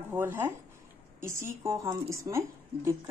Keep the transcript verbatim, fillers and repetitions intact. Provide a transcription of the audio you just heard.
घोल है, इसी को हम इसमें डिप।